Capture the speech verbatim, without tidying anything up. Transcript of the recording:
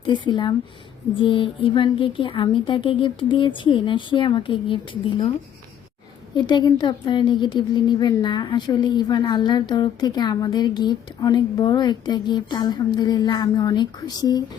ভাবতেছিলাম যে ইভানকে কি আমি তাকে গিফট দিয়েছি না সে আমাকে গিফট দিল। এটা কিন্তু আপনারা নেগেটিভলি নেবেন না। আসলে ইভান আল্লাহর তরফ থেকে আমাদের গিফট, অনেক বড় একটা গিফট। আলহামদুলিল্লাহ, আমি অনেক খুশি।